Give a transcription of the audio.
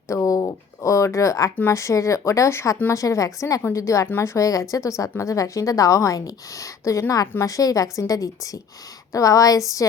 তো ওর 8 মাসের, ওটা 7 মাসের ভ্যাকসিন, এখন যদি 8 মাস হয়ে গেছে, তো 7 মাসের ভ্যাকসিনটা দেওয়া হয়নি, তো ওই জন্য 8 মাসে এই ভ্যাকসিনটা দিচ্ছি। তো বাবা এসছে।